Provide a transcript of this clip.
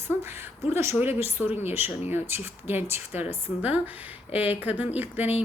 Burada şöyle bir sorun yaşanıyor genç çift arasında. Kadın ilk deneyim.